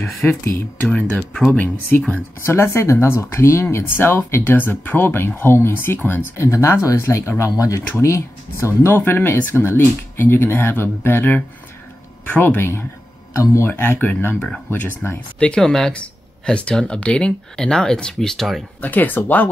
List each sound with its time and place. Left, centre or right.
0.0 s speech: left
0.9 s speech: centre
2.4 s speech: left
13.3 s speech: left
13.7 s speech: left; by 15.9 s centre
15.9 s speech: centre
18.8 s speech: left